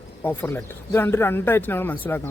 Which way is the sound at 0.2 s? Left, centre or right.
Centre.